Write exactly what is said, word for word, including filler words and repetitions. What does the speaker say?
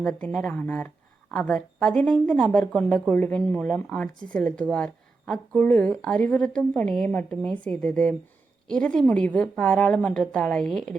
அங்கத்தினரானார். அவர் பதினைந்து நபர் கொண்ட குழுவின் மூலம் ஆட்சி செலுத்துவார். அக்குழு அறிவுறுத்தும் பணியை மட்டுமே செய்தது. இறுதி முடிவு பாராளுமன்றத்தாலேயே.